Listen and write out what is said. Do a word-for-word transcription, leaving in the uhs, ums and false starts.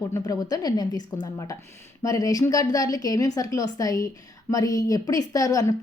కూటమి ప్రభుత్వం నిర్ణయం తీసుకుందనమాట. మరి రేషన్ కార్డుదారులకు ఏమేమి సరుకులు వస్తాయి, మరి ఎప్పుడు ఇస్తారు అన్న.